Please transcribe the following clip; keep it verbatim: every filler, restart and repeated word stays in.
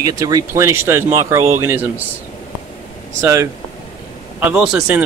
You get to replenish those microorganisms. So I've also seen them.